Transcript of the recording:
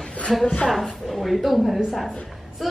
他就吓死了，我一动他就吓死了。